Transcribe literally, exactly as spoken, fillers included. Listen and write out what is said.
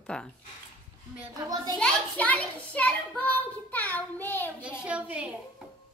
Tá. Meu tá Gente, olha que cheiro bom que tá o meu. Deixa eu ver.